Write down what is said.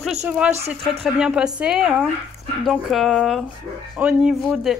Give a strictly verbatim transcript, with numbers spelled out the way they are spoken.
Le sevrage s'est très très bien passé, hein. Donc euh, au niveau des...